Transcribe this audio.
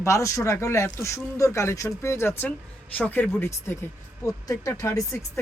1200 টাকা হলে এত সুন্দর কালেকশন পেয়ে যাচ্ছেন শখের বুটিক্স থেকে। প্রত্যেকটা 36।